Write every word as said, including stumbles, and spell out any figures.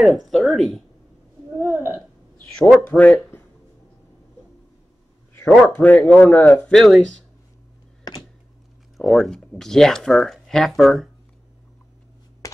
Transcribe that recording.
Of thirty. Short print. Short print going to Phillies. Or Jeffer. Heifer.